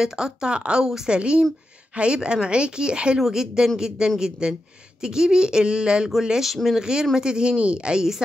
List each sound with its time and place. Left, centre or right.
0.0 s speech: centre
6.8 s speech: centre